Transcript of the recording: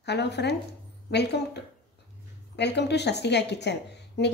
Hello friends, welcome to Sastika kitchen. இன்றைக்கி